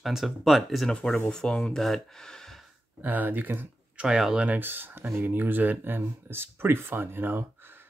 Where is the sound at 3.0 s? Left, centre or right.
Right.